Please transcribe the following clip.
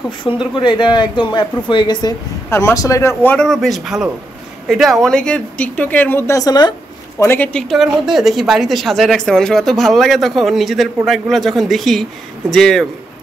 খুব সুন্দর করে এটা একদম অ্যাপ্রুভ হয়ে গেছে। আর মার্শাল্লাহ এটার অর্ডারও বেশ ভালো। এটা অনেকের টিকটকের মধ্যে আছে না, অনেকের টিকটকের মধ্যে দেখি বাড়িতে সাজায় রাখছে মানুষ, এত ভালো লাগে তখন নিজেদের প্রোডাক্টগুলো যখন দেখি যে।